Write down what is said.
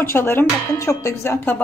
Poğaçalarım bakın çok da güzel.